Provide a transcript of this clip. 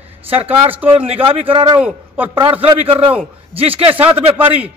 सरकार को निगाह भी करा रहा हूं और प्रार्थना भी कर रहा हूं, जिसके साथ व्यापारी।